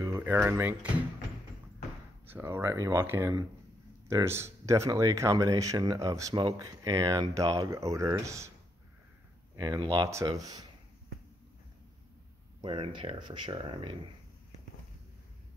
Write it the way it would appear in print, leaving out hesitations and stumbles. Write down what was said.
Aaron Mink. So right when you walk in, there's definitely a combination of smoke and dog odors and lots of wear and tear for sure. I mean,